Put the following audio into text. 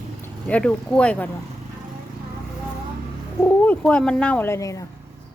เดี๋ยวดูกล้วยก่อนวะ อุ้ยกล้วยมันเน่าเลยนี่นะ